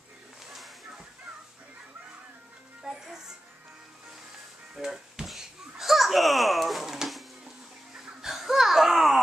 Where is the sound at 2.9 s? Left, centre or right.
Centre.